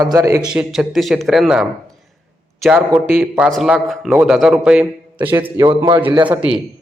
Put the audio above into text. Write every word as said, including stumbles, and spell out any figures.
हजार एकशे छत्तीस शेतकऱ्यांना चार कोटी पाच लाख नव्वद हजार रुपये, तसेच यवतमाळ जिल्ह्यासाठी.